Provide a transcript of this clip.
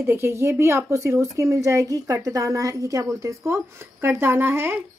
देखिए ये भी आपको सिरोस्की मिल जाएगी, कटदाना है, ये क्या बोलते हैं इसको, कटदाना है।